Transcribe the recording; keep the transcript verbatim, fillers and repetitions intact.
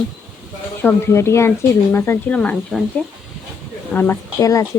সব ধুয়ে টুয়ে আনছি, রুই মাছ আনছিল, মাংস আনছে, আর মাছের তেল আছে।